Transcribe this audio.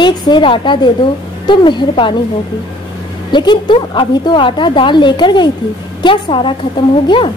एक सेर आटा दे दो तो मेहरबानी होगी। लेकिन तुम अभी तो आटा दाल लेकर गई थी, क्या सारा खत्म हो गया?